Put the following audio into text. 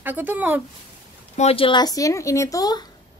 Aku tuh mau jelasin ini tuh.